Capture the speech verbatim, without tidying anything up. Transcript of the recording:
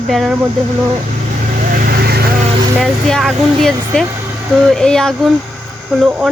বেড়ার মধ্যে হলো ম্যাচ দিয়ে আগুন দিয়ে দিছে। তো এই আগুন হলো।